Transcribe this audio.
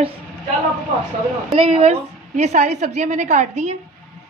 चल, आपको पास्ता बना। चले व्यूअर्स, ये सारी सब्जियां मैंने काट दी हैं।